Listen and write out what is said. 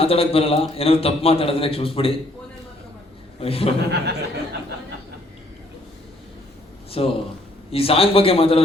ಮಾತಾಡಕ್ ಬರಲ್ಲ, ಏನಾದ್ರು ತಪ್ಪು ಮಾತಾಡಿದ್ರೆ ಕ್ಷಮಿಸ್ಬಿಡಿ. ಅಯ್ಯೋ. ಸೊ ಈ ಸಾಂಗ್ ಬಗ್ಗೆ ಮಾತಾಡೋದು.